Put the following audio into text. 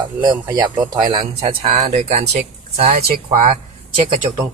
เริ่มขยับรถถอยหลังช้าๆ โดยการเช็คซ้ายเช็คขวา เช็คกระจกตรง